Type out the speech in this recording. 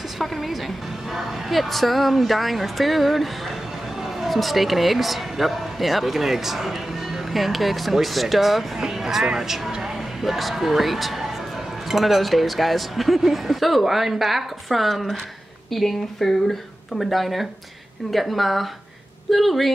This is fucking amazing. Get some diner food. Some steak and eggs. Yep. Yep. Steak and eggs. Pancakes and stuff. Thanks very much. Looks great. It's one of those days, guys. So I'm back from eating food from a diner and getting my little ring.